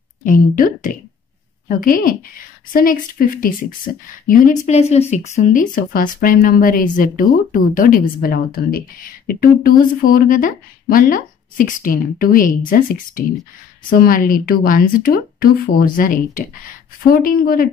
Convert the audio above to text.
into 3. Okay, so next 56 units ప్లేస్లో 6 ఉంది. So first prime number is 2, 2తో divisible అవుతుంది. 2 2s 4 కదా, మళ్ళీ 16, 2 8s 16. So మళ్ళీ 2 1s 2, 2 4s 8. 14 కూడా.